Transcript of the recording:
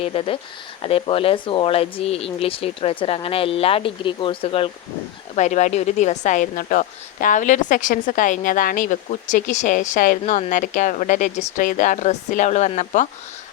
ചെയ്തത്. അതേപോലെ zoology, English literature, അങ്ങനെ എല്ലാ ഡിഗ്രി കോഴ്സുകൾ പരിപാടി ഒരു ദിവസമായിരുന്നു കേട്ടോ. രാവിലെ ഒരു സെക്ഷൻസ് കഴിഞ്ഞതാണ്. ഇവക്ക് ഉച്ചയ്ക്ക് ശേഷമായിരുന്നു. 1:30-ക്ക് അവിടെ രജിസ്റ്റർ ചെയ്ത് ആ ഡ്രസ്സിൽ അവൾ വന്നപ്പോൾ.